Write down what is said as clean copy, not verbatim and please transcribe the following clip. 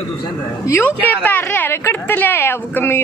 You के पैर रहा है, कड़े तै ले आया वो कमीज।